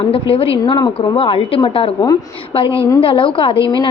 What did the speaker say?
அந்த ஃப்ளேவர் இன்னும் நமக்கு ரொம்ப அல்டிமேட்டாக இருக்கும். பாருங்கள், இந்த அளவுக்கு அதையுமே நான்.